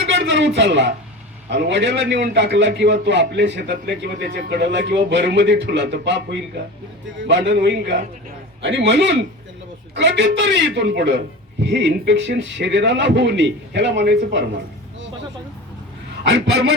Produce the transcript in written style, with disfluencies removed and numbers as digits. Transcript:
दगड जर उचलला आणि वड्याला नेऊन टाकला किंवा तो आपल्या शेतातल्या किंवा त्याच्या कडेला किंवा भरमध्ये ठेवला तर पाप होईल का? भांडण होईल का? आणि म्हणून कधीतरी इथून पुढं हे इन्फेक्शन शरीराला होऊ नये, ह्याला म्हणायचं परमार्थ. आणि परमार्थ.